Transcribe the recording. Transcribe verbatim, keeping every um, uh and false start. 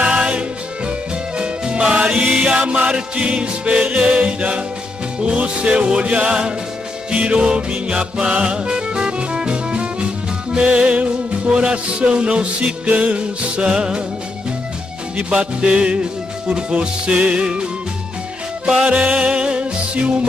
Maria Martins Ferreira, o seu olhar tirou minha paz. Meu coração não se cansa de bater por você. Parece uma